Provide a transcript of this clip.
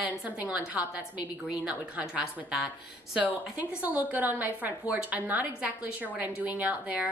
And something on top that's maybe green that would contrast with that. So I think this will look good on my front porch. I'm not exactly sure what I'm doing out there.